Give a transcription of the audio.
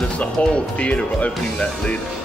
There's the whole theatre of opening that lid.